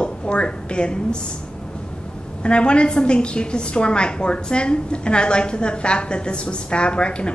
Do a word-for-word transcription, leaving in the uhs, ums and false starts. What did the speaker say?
Ort bins. And I wanted something cute to store my orts in, and I liked the fact that this was fabric and it